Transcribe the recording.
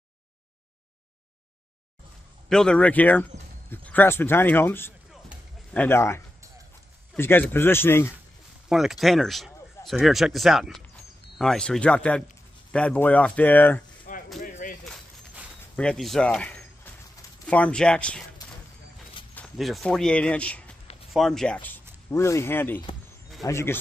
Builder Rick here, Craftsman Tiny Homes, and these guys are positioning one of the containers. So here, check this out. All right, so we dropped that bad boy off there. All right, we're ready to raise it. We got these farm jacks. These are 48-inch farm jacks. Really handy. As you can